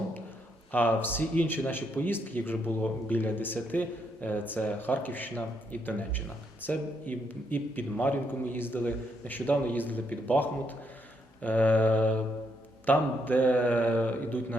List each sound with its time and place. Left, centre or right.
0.7 s speech: left